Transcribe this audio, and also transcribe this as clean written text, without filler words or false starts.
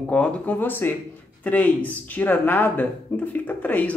Concordo com você. 3 tira nada, ainda fica 3.